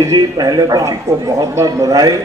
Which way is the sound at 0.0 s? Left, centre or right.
Right.